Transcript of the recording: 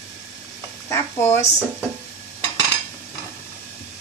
Tapos,